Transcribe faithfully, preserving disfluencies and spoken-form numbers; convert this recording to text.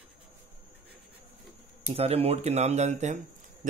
इन सारे मोड के नाम जानते हैं।